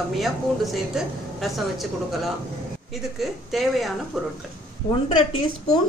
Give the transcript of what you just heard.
கம்மியாக பூண்டு சேர்த்து ரசம் வச்சு கொடுக்கலாம். இதுக்கு தேவையான பொருட்கள்: 1.5 டீஸ்பூன்.